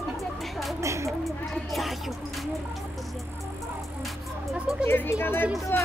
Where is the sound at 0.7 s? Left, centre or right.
Right.